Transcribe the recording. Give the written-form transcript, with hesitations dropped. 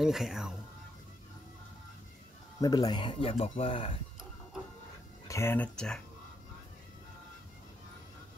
ไม่มีใครเอา ไม่เป็นไรฮะ อยากบอกว่า แท้นะจ๊ะ